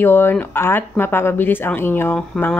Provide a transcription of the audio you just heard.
Yon at mapapabilis ang inyong mga